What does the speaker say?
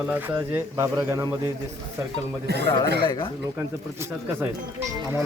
मला आता जे बाबरा गणामध्ये जे सर्कलमध्ये लोकांचा प्रतिसाद कसा आहे? आम्हाला.